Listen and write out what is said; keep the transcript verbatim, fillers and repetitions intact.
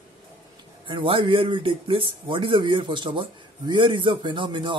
And why wear will take place? What is the wear first of all? Wear is a phenomena.